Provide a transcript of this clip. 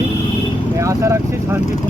আশা রাখছি শান্তিপূর্ণ।